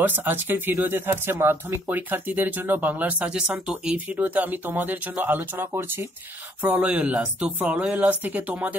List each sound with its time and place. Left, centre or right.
0.0 s speech: right
6.6 s speech: right